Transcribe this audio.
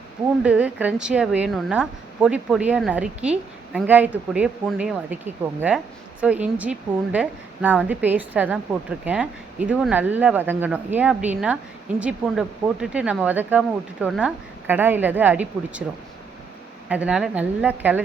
பூண்டு க்ரன்ச்சியாக வேணும்னா பொடி பொடியாக நறுக்கி வெங்காயத்துக்கூடயே பூண்டையும் வதக்கிக்கோங்க. ஸோ இஞ்சி பூண்டு நான் வந்து பேஸ்ட்டாக தான் போட்டிருக்கேன். இதுவும் நல்லா வதங்கணும். ஏன் அப்படின்னா இஞ்சி பூண்டை போட்டுட்டு நம்ம வதக்காமல் விட்டுட்டோன்னா கடாயில் அது அடி பிடிச்சிரும். அதனால் நல்லா கிளறி.